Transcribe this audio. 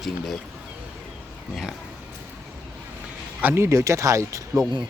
ริงๆเลย นี่ฮะ อันนี้เดี๋ยวจะถ่ายลง